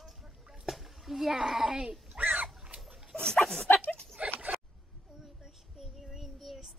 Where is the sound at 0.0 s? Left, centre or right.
Centre.